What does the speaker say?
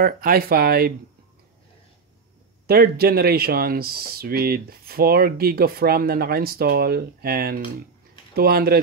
i5 third generations with 4 gig of RAM na naka-install and 200.